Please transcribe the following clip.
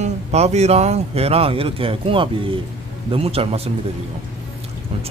밥이랑 회랑 이렇게 궁합이 너무 잘 맞습니다 지금.